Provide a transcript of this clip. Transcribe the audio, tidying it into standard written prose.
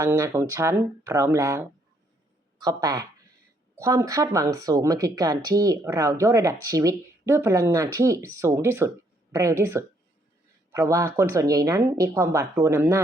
ลังงานของฉันพร้อมแล้ว ข้อ 8 ความคาดหวังสูงมันคือการที่เรายกระดับชีวิตด้วยพลังงานที่สูงที่สุดเร็วที่สุด เพราะว่าคนส่วนใหญ่นั้นมีความหวาดกลัวนำหน้า